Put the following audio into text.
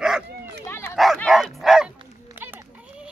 Slalom, slalom, slalom.